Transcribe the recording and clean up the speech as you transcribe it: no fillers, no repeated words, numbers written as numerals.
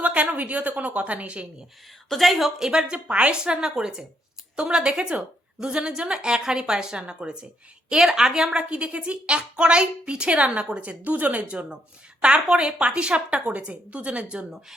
কেন ভিডিওতে কোনো কথা নেই সেই নিয়ে। তো যাই হোক, এবার যে পায়েস রান্না করেছে তোমরা দেখেছো, দুজনের জন্য এক হাঁড়ি পায়েস রান্না করেছে। এর আগে আমরা কি দেখেছি, এক কড়াই পিঠে রান্না করেছে দুজনের জন্য, তারপরে পাটিসাপটা করেছে দুজনের জন্য।